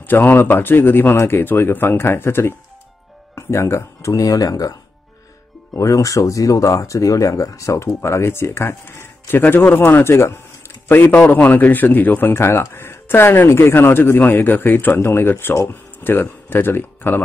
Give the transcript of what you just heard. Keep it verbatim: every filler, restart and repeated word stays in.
然后呢，把这个地方呢给做一个翻开，在这里两个，中间有两个，我是用手机录的啊，这里有两个小凸，把它给解开。解开之后的话呢，这个背包的话呢跟身体就分开了。再来呢，你可以看到这个地方有一个可以转动的一个轴，这个在这里看到吗？